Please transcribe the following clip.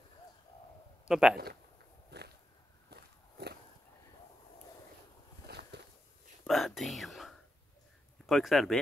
Not bad. But damn. It pokes out a bit.